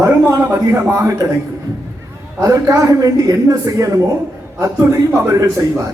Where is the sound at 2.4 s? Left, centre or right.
Right.